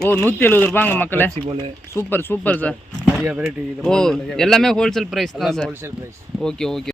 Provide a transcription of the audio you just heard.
ஓ, 170 ரூபாங்க மக்களே. Pepsi போல. Super super sir. நிறைய வெரைட்டி இது. ஓ, எல்லாமே ஹோல்சேல் ப்ரைஸ் தான் sir. Wholesale price. Okay.